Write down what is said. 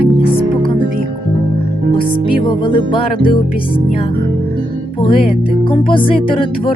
Споконвіку оспівували барди у піснях, поети, композитори.